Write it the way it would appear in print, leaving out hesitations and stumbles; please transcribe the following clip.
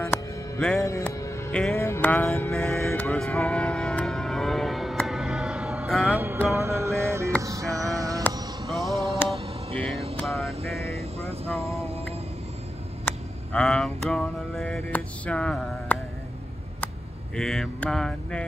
Let it in my neighbor's home. Oh, I'm gonna let it shine. Oh, in my neighbor's home. I'm gonna let it shine in my neighbor's.